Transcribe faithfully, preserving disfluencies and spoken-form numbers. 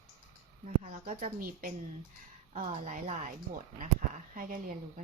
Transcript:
นะคะแล้วก็จะมีเป็น หลายๆ บทนะคะ ให้ได้เรียนรู้กัน